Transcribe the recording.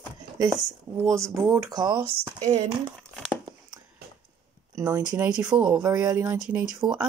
This was broadcast in 1984, very early 1984.